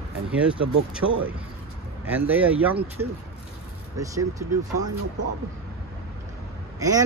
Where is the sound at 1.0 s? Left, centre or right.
Right.